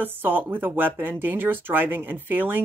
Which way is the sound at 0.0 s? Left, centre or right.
Right.